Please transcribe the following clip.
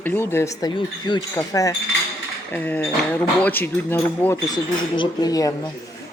Люди встають, п'ють кафе, робочі йдуть на роботу, це дуже-дуже приємно.